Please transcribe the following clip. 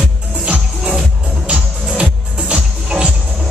(no speech)